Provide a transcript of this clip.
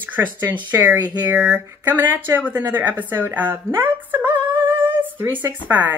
Kristen Sherry here, coming at you with another episode of Maximize 365.